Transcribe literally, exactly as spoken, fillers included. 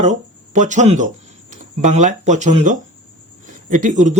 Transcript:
পছন্দ, বাংলায় পছন্দ, এটি উর্দু।